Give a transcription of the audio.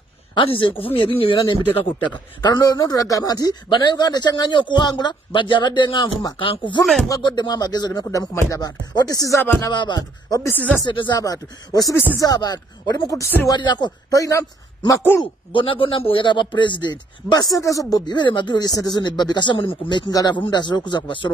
Anti nze nkuvumya ebinnyo byonna ne mbiteeka ku ttaka. Kano notulagamba nti Bannayuganda kyaŋŋanya okuwangula bajja abadde nga nvuma. Kankuvuma embwa goddemu amagezi oleme kuddamu kumalira bantu. Otisiza abaana b'abantu, obbisiza ssente z'abantu, osibisiza abantu, oli mu kutusiriwalirako, tolina makulu gonna gonna mbu oyagala bwa pulezidenti. Ba ssente zo Bobi, beere magiro lye ssente zo ne Babi, kasa muli mu kumakinga love, omuntu asobola okuza ku basolo.